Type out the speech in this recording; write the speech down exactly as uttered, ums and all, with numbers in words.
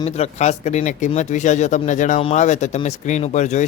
મિત્રો, ખાસ કરીને કિંમત વિશે જો તમને જણાવવામાં આવે તો તમે સ્ક્રીન ઉપર જોઈ.